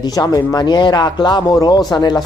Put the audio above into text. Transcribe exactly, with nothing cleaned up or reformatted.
Diciamo in maniera clamorosa nella